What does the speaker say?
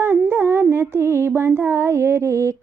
બંધનથી બંધાય રે.